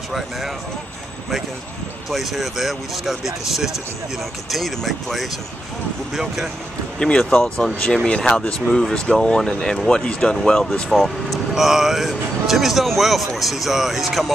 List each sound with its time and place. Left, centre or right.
2.0 s speech: centre
7.0 s speech: centre
11.0 s speech: centre